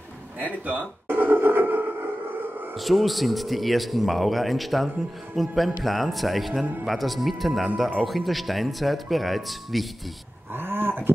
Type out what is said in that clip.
Eine da. So sind die ersten Maurer entstanden und beim Planzeichnen war das Miteinander auch in der Steinzeit bereits wichtig. Ah,